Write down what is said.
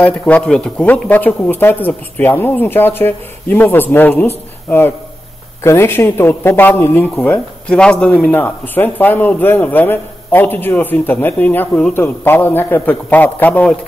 Когато ви атакуват, обаче ако го оставите за постоянно, означава, че има възможност connection ите от по-бавни линкове при вас да не минават. Освен това има от време на време outage в интернет, нали, някой рутер отпада, някъде прекопават кабела и така.